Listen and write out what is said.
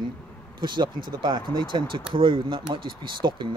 pushes up into the back, and they tend to corrode, and that might just be stopping.